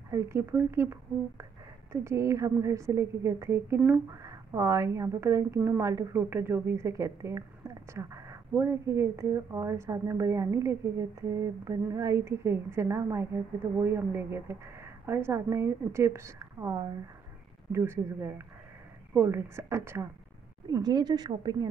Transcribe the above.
हल्की फुल्की भूख। तो जी हम घर से लेके गए थे किन्नू, और यहाँ पर पता नहीं किन्नू माल्टे फ्रूट है जो भी इसे कहते हैं। अच्छा, वो लेके गए थे और साथ में बिरयानी लेके गए थे, बन आई थी कहीं से ना हमारे घर पे, तो वही हम ले गए थे। और साथ में चिप्स और जूसेस वगैरह, कोल्ड ड्रिंक्स। अच्छा, ये जो शॉपिंग है।